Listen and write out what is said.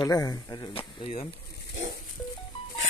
Ayúdame.